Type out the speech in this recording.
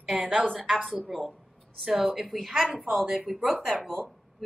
And that was an absolute rule. So if we hadn't followed it, if we broke that rule, we